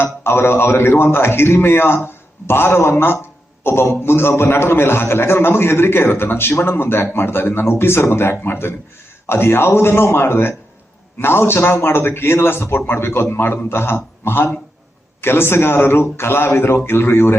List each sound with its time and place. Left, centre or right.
0.0 s a man's voice: left